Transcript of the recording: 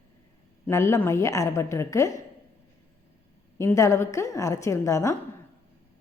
நல்ல மைய அரைப்பட்டிருக்கு. இந்த அளவுக்கு அரைச்சிருந்தால் தான்.